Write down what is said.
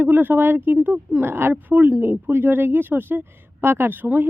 এগুলো সবাই কিন্তু আর ফুল নেই, ফুল ঝরে গিয়ে সর্ষে পাকার সময়।